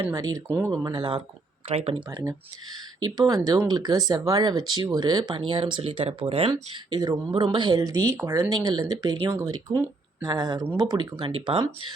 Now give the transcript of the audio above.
மாதிரி இருக்கும், ரொம்ப நல்லாயிருக்கும். ட்ரை பண்ணி பாருங்கள். இப்போ வந்து உங்களுக்கு செவ்வாழை வச்சு ஒரு பணியாரம் சொல்லி தர போகிறேன். இது ரொம்ப ரொம்ப ஹெல்தி, குழந்தைங்கள்லேருந்து பெரியவங்க வரைக்கும் ரொம்ப பிடிக்கும் கண்டிப்பாக.